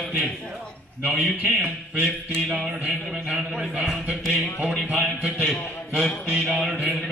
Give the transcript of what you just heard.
50. No, you can. $50, 10, 50, 45, 50, $50, 10.